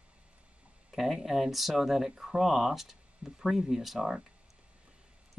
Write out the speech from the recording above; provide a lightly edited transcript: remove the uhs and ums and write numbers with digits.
Okay, and so that it crossed the previous arc.